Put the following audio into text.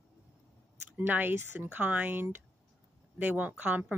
Nice and kind. They won't compromise.